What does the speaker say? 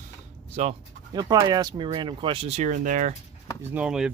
So he'll probably ask me random questions here and there. He's normally a